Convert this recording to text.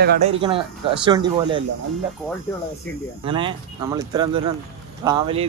കടയിരിക്കണ കശുവണ്ടി പോലെയല്ല, നല്ല ക്വാളിറ്റി ഉള്ള കശുവണ്ടിയാണ്. അങ്ങനെ നമ്മൾ ഇത്രയും ദൂരം ട്രാവൽ ചെയ്ത്.